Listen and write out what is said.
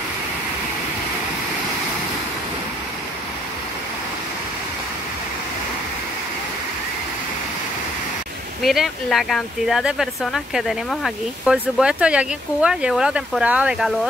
Miren la cantidad de personas que tenemos aquí. Por supuesto, ya aquí en Cuba llegó la temporada de calor.